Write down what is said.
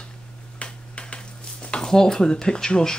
Hopefully the picture will show.